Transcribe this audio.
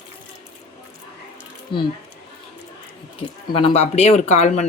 Okay, இப்போ நம்ம அப்படியே ஒரு 1/4 மணி.